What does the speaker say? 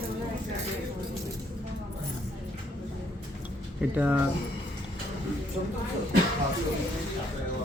এটা।